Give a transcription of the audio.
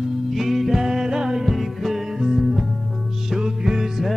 Gider ay kız şu güzel.